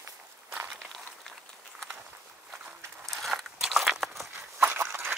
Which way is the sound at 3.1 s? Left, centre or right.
Centre.